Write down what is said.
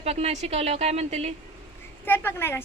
स्वयंपाक नाही शिकवल्यावर काय म्हणतेली? स्वयंपाक नाही का?